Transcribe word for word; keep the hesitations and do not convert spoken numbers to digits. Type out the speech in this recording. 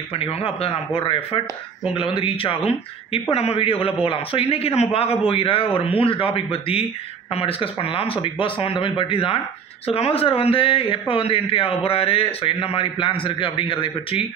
பண்ணிக்கோங்க. அப்போ தான் நான் போடுற எஃபர்ட் உங்களை வந்து ரீச் ஆகும். இப்போ நம்ம வீடியோக்குள்ளே போகலாம். ஸோ இன்றைக்கி நம்ம பார்க்க போகிற ஒரு மூன்று டாபிக் பற்றி நம்ம டிஸ்கஸ் பண்ணலாம். So Bigg Boss seven Tamil பற்றி தான். ஸோ கமல் சார் வந்து எப்போ வந்து என்ட்ரி ஆக போகிறாரு, ஸோ என்ன மாதிரி பிளான்ஸ் இருக்குது அப்படிங்கிறதை பற்றி.